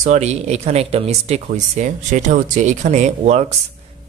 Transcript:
Sorry, এখানে একটা mistake হয়েছে, সেটা হচ্ছে এখানে ওয়ার্কস।